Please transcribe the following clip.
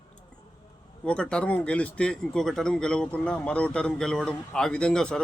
ఒక టర్మ్ గెలిస్తే ఇంకొక టర్మ్ గెలవకుండా మరో టర్మ్ గెలవడం, ఆ విధంగా.